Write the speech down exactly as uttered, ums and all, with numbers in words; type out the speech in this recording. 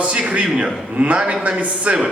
Всіх рівнях, навіть на місцевих.